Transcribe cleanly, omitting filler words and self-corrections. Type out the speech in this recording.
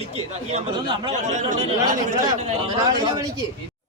മുതലാളിനെ വിളിക്ക്.